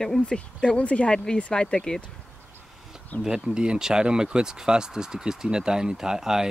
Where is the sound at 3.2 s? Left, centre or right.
Centre.